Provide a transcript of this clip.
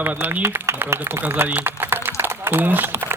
Brawa dla nich, naprawdę pokazali kunszt.